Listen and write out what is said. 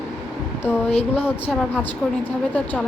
তো এগুলো হচ্ছে আবার ভাঁজ করে নিতে হবে। তো চলো।